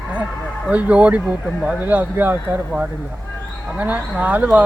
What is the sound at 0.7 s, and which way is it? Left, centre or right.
Speech, centre.